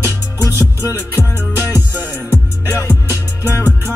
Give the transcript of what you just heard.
Gucci Brille, keine Ray-Ban. Yeah, play with.